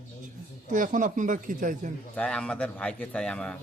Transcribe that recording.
তো এখন আপনারা কি চাইছেন? চাই আমাদের ভাইকে চাই আমরা।